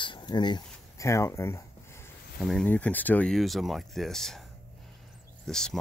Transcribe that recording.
Any count, and I mean, you can still use them like this. This small.